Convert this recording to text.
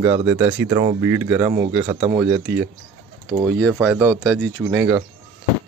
कर देता है। इसी तरह वो बीट गर्म होकर ख़त्म हो जाती है। तो ये फ़ायदा होता है जी चूने का।